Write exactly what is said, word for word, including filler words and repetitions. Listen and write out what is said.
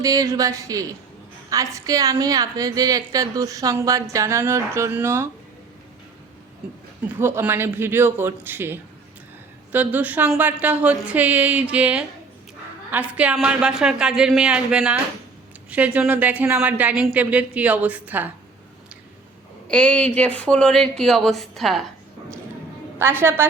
দেশবাসী, আজকে আমি আপনাদের একটা দুঃসংবাদ জানানোর জন্য মানে ভিডিও করছি। তো দুঃসংবাদটা হচ্ছে এই যে, আজকে আমার বাসার কাজের মেয়ে আসবে না, সেজন্য দেখেন আমার ডাইনিং টেবিলের কি অবস্থা, এই যে ফ্লোরের কি অবস্থা। পাশাপাশি।